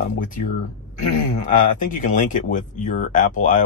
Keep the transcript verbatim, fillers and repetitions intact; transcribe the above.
Um, with your, I think you can link it with your Apple